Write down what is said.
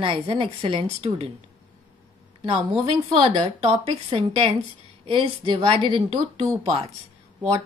Is an excellent student. Now moving further, topic sentence is divided into two parts. What